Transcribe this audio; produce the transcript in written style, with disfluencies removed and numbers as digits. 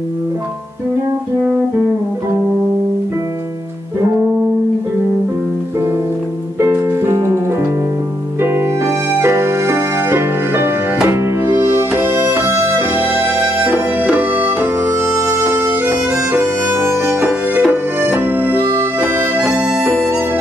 (no speech)